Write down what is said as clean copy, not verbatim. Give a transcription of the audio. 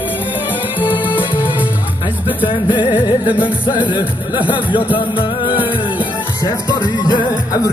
Ez bi tenê li min ser li hev yatame şeftariye.